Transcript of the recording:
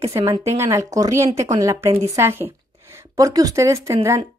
Que se mantengan al corriente con el aprendizaje, porque ustedes tendrán